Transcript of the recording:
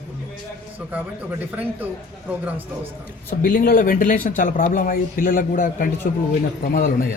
So కాబట్టి ఒక different ప్రోగ్రామ్స్తో వస్తాను. సో బిల్డింగ్లలో వెంటిలేషన్ చాలా ప్రాబ్లం అయ్యి పిల్లలకు కూడా కంటి చూపులు పోయిన ప్రమాదాలు ఉన్నాయి.